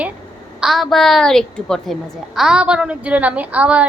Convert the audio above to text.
আবার একটু পর থেমে যায়, আবার অনেক জোরে নামে, আবার।